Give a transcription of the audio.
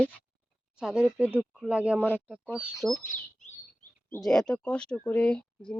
ছাদের উপরে দুঃখ লাগে আমার একটা কষ্ট, যে এত কষ্ট করে।